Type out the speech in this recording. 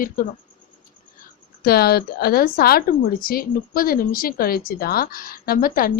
தவிர்க்கணும். அதாவது சாப்பிட்டு முடித்து 30 நிமிஷம் கழித்து தான் நம்ம தண்ணி.